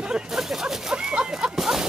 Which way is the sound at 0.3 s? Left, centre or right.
Centre.